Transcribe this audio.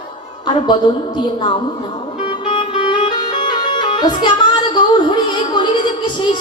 আর বদন দিয়ে নাম নাও। আজকে আমার গৌর হরি এই কলির জীবকে সেই।